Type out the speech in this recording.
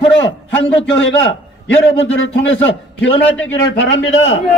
앞으로 한국교회가 여러분들을 통해서 변화되기를 바랍니다.